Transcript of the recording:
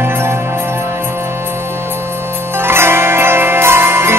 (no speech)